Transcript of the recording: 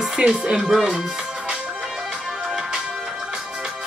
Sis and bros.